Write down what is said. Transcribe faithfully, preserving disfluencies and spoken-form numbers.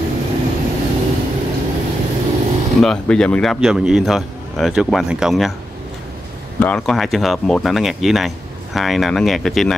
Rồi bây giờ mình ráp vô mình in thôi. Ờ, chúc các bạn thành công nha. Đó, có hai trường hợp, một là nó nghẹt dưới này, hai là nó nghẹt ở trên này.